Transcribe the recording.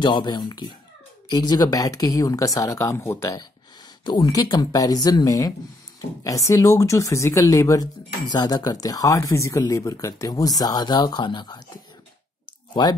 Job है उनकी, एक जगह बैठ के ही उनका सारा काम होता है। तो उनके कंपैरिजन में ऐसे लोग जो फिजिकल लेबर ज्यादा करते हैं, hard physical labour करते हैं, वो ज्यादा खाना खाते हैं। Why?